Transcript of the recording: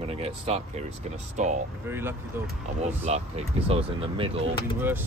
Going to get stuck here, it's going to stop. You're very lucky though. I was lucky because I was in the middle. Could have been worse.